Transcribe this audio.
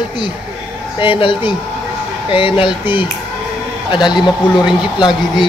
Penalty. Penalty. Ada 50 ringgit lagi di.